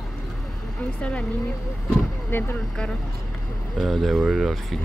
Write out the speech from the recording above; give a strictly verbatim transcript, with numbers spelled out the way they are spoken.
Ahí está la niña dentro del carro. Yeah, they were.